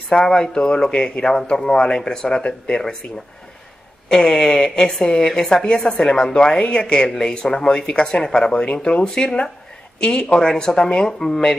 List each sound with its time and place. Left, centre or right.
0.1 s speech: centre
0.9 s a woman's voice: left
1.2 s a woman's voice: centre
4.1 s a woman's voice: centre